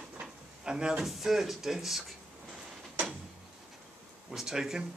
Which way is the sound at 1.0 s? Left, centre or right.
Centre.